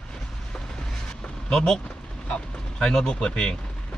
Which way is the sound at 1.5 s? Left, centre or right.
Centre.